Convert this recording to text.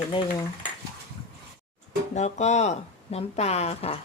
หนึ่ง แล้วก็น้ำปลาค่ะ